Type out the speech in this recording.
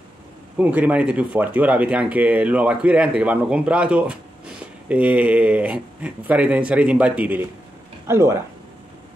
Comunque rimanete più forti. Ora avete anche il nuovo acquirente che vanno comprato e sarete imbattibili. Allora,